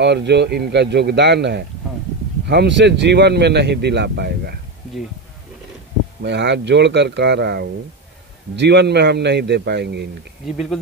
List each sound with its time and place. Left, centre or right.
0.0 s speech: right
6.2 s speech: right